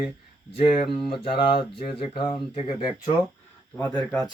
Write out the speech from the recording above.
যে যারা যে যেখান থেকে দেখছো, তোমাদের কাছে।